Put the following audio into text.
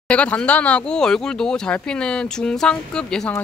제가 단단하고 얼굴도 잘 피는 중상급 예상한.